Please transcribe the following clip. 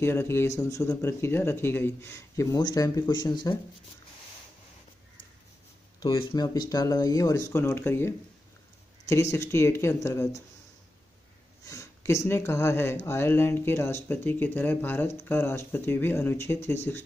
रखी गई, संशोधन प्रक्रिया रखी गई। ये most IMP question है, तो इसमें आप स्टार लगाइए और इसको नोट करिए। 368 के अंतर्गत किसने कहा है आयरलैंड के राष्ट्रपति की तरह भारत का राष्ट्रपति भी अनुच्छेद 360।